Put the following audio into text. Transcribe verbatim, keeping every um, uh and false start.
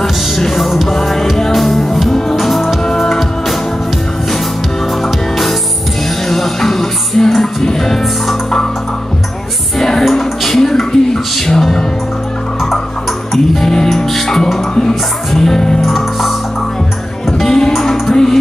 Желаем стены вокруг сердец серым кирпичом и верим, что мы здесь.